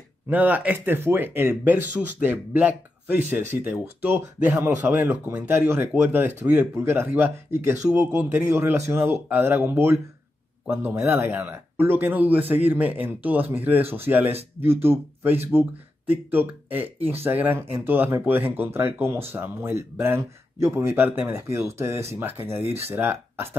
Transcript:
Nada, este fue el versus de Black Freezer. Si te gustó, déjamelo saber en los comentarios. Recuerda destruir el pulgar arriba y que subo contenido relacionado a Dragon Ball cuando me da la gana. Por lo que no dudes seguirme en todas mis redes sociales, YouTube, Facebook, TikTok e Instagram. En todas me puedes encontrar como Samuel Brand. Yo por mi parte me despido de ustedes y más que añadir será hasta.